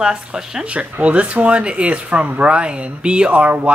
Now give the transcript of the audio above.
Last question. Sure. Well, this one is from Bryan, Bryan.